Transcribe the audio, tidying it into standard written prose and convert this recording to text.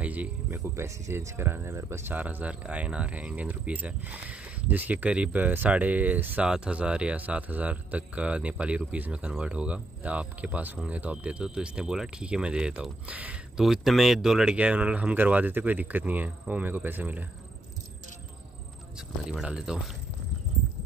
भाई जी, मेरे को पैसे चेंज कराना है, मेरे पास 4000 INR है, इंडियन रुपीज़ है, जिसके करीब 7500 या 7000 तक का नेपाली रुपीज़ में कन्वर्ट होगा। तो आपके पास होंगे तो आप दे दो। तो इसने बोला ठीक है, मैं दे देता हूँ। तो इतने में दो लड़के आए, उन्होंने हम करवा देते, कोई दिक्कत नहीं है। वो मेरे को पैसे मिले, इसको नदी में डाल देता हूँ।